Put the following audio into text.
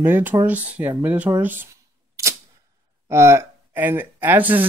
Minotaurs? Yeah, Minotaurs. And as this